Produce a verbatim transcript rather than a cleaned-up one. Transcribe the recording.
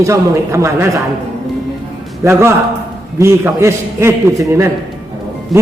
ช่องมองเห็นทำงานหน้าศาล แล้วก็ V กับ S S ปิดสนิทแน่น